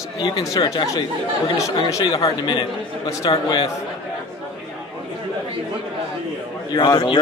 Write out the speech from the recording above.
You can search. Actually, I'm going to show you the heart in a minute. Let's start with your